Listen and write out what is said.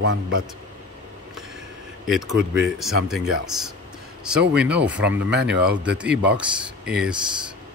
One, but it could be something else. So we know from the manual that EBOX is